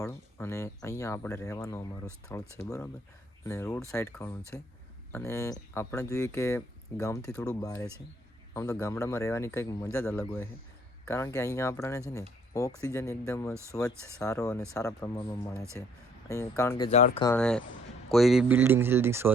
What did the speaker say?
અને અહીંયા આપણે રહેવાનું અમારું સ્થળ છે, બરાબર. અને રોડ સાઈડ ઘણું છે. અને આપણે જોઈએ કે ગામથી થોડું બહાર છે. આમ તો ગામડામાં રહેવાની કંઈક મજા જ અલગ હોય છે, કારણ કે અહીંયા આપણને છે ને ઓક્સિજન એકદમ સ્વચ્છ, સારો અને સારા પ્રમાણમાં મળે છે અહીંયા, કારણ કે ઝાડખા અને કોઈ એવી બિલ્ડિંગ સિલ્ડિંગ્સ.